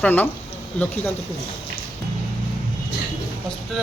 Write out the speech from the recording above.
আপনার নাম? লক্ষ্মীকান্ত কুমার।